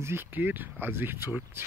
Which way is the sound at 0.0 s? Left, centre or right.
Right.